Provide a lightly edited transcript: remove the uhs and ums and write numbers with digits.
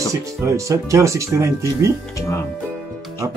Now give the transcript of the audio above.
Cher 69 TV.